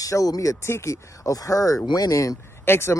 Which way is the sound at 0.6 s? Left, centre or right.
Left.